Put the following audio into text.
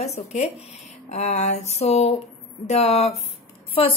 Okay, so the first